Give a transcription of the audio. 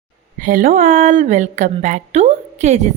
Hello all, welcome back to KG.